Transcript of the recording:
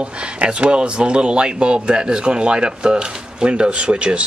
as well as the little light bulb that is going to light up the window switches.